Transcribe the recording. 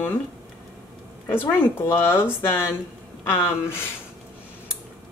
If I was wearing gloves, then